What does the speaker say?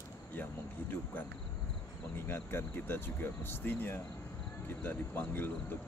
yang menghidupkan, mengingatkan kita juga mestinya kita dipanggil untuk